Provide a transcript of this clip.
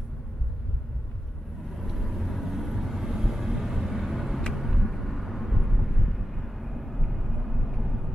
(no speech)